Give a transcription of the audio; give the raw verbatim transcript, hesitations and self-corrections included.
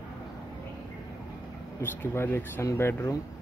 उसके बाद एक सन बेडरूम।